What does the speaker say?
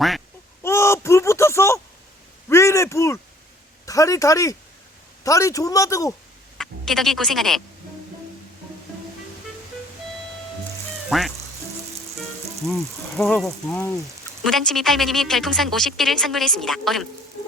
불 붙었어? 왜 이래 불? 다리 존나 뜨거. 개덕이 고생하네. 무단침입 할매님이 별풍선 50개를 선물했습니다. 얼음.